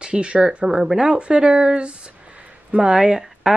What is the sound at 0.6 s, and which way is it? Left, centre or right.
Speech, centre.